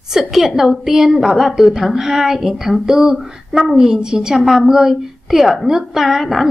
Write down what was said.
Sự kiện đầu tiên đó là từ tháng 2 đến tháng 4 năm 1930 thì ở nước ta đã.